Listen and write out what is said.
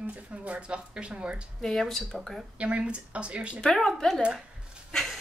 Je moet even een woord. Wacht, eerst een woord. Nee, jij moet ze pakken. Ja, maar je moet als eerste... Ik ben er aan het bellen.